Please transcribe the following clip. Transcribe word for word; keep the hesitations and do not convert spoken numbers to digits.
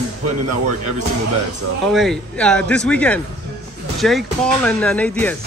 Putting in that work every single day. So. Okay, uh, this weekend, Jake Paul and uh, Nate Diaz.